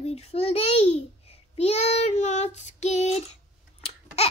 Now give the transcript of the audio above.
Beautiful day. We are not scared.